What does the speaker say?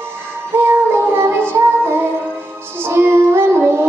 We only have each other, it's just you and me.